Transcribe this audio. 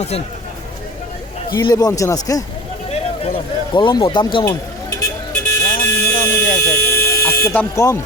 আছেন? কি লেবু আনছেন আজকে? কলম্বো। দাম কেমন আজকে? দাম কম।